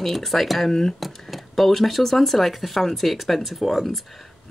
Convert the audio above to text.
Like bold metals ones, so like the fancy expensive ones.